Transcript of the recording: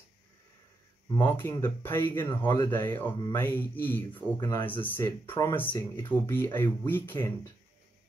Marking the pagan holiday of May Eve, organizers said, promising it will be a weekend.